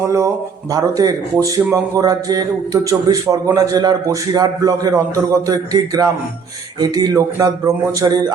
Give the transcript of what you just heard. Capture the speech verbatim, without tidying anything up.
হলো ভারতের পশ্চিমবঙ্গ রাজ্যের উত্তর চব্বিশ পরগনা জেলার বসিরহাট ব্লকের অন্তর্গত একটি গ্রাম। এটি লোকনাথ ব্রহ্মচারীর।